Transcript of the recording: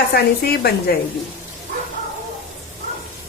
आसानी से ये बन जाएगी।